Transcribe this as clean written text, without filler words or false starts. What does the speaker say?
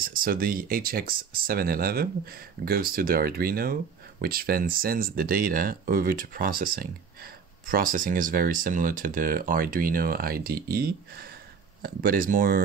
So the HX711 goes to the Arduino, which then sends the data over to processing. Processing is very similar to the Arduino IDE, but is more